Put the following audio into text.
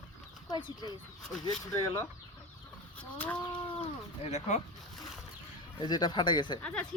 কই ছিটে গেছে? ওই যে ছুটে গেল। ও। এই দেখো, এই যে এটা ফাটে গেছে। আচ্ছা।